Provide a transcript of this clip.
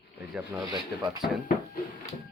এই যে আপনারা দেখতে পাচ্ছেন।